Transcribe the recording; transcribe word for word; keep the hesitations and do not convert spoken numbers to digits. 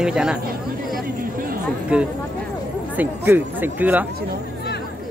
Chả nè. Sinh cư, sinh cư, sinh cư đó.